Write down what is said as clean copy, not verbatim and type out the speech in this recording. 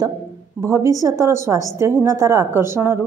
ଭବିଷ୍ୟତର ସ୍ୱାସ୍ଥ୍ୟହୀନତାର ଆକର୍ଷଣରୁ।